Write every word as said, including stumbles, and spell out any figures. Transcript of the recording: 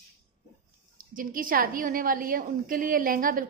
जिनकी शादी होने वाली है उनके लिए लहंगा बिल्कुल।